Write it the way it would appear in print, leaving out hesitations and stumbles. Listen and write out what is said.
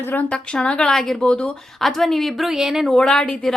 ಅಂತ ಕ್ಷಣಗಳಾಗಿರ್ಬೋದು, ಅಥವಾ ನೀವಿಬ್ರು ಏನೇನು ಓಡಾಡಿದ್ದೀರಾ.